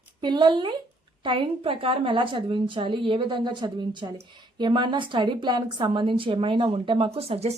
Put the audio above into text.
పిల్లల్ని టైం ప్రకారం ఎలా చదివించాలి, ఏ విధంగా చదివించాలి, ఏమైనా స్టడీ ప్లాన్కి సంబంధించి ఏమైనా ఉంటే మాకు సజెస్ట్.